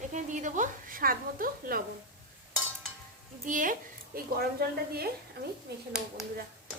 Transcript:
এখানে দিয়ে দেবো স্বাদ মতো লবণ। দিয়ে এই গরম জলটা দিয়ে আমি মেখে নেবো বন্ধুরা।